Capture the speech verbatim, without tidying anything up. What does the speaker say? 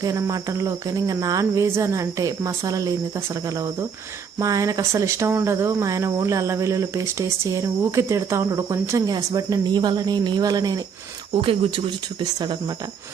మటన్లోకైనా ఇంకా non veg అని అంటే మసాలా లేనిది అసలు కలవదు. మా ఆయనకు అసలు ఇష్టం ఉండదు. మా ఆయన ఓన్లీ అల్లం వెల్లుల్లి పేస్ట్ వేసి చేయని ఊకే తిడతా ఉంటాడు. కొంచెం గ్యాస్ పట్టిన నీ వల్లనే నీ వల్లనే అని ఊకే గుచ్చి గుచ్చి చూపిస్తాడు అనమాట.